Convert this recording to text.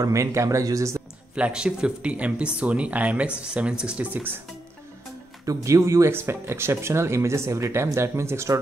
Our main camera uses the flagship 50MP Sony IMX766 to give you exceptional images every time. That means extra.